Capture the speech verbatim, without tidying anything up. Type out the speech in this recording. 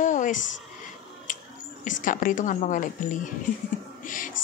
Wis wis gak perhitungan pokoknya lek beli.